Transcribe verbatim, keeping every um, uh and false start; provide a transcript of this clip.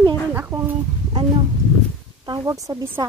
Meron akong ano, tawag sa Bisaya.